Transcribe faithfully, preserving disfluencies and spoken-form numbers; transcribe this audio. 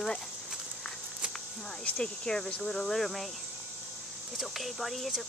Oh, he's taking care of his little litter mate. It's okay, buddy. It's